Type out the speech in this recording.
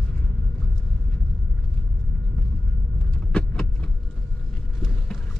(no speech)